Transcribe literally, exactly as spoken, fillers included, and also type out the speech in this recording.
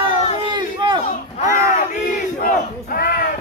¡Abismo! ¡Abismo!